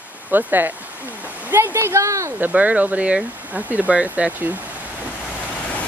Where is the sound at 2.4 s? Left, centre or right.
Right.